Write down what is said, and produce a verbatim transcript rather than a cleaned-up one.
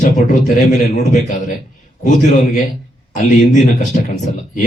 ಇಷ್ಟಪಟ್ಟರು ತೆರೆ ಮೇಲೆ ನೋಡಬೇಕಾದ್ರೆ ಕೂತಿರೋನ್ಗೆ ಅಲ್ಲಿ ಹಿಂದಿನ ಕಷ್ಟ ಕಾಣಿಸಲ್ಲ.